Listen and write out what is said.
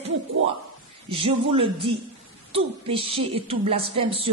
Pourquoi, je vous le dis, tout péché et tout blasphème.